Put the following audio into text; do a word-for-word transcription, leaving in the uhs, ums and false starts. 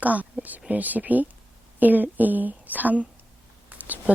십일, 십이, 일, 이, 삼.